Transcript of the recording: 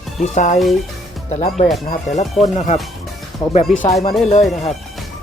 ดีไซน์แต่ละแบบนะครับ แต่ละคนนะครับ ออกแบบดีไซน์มาได้เลยนะครับ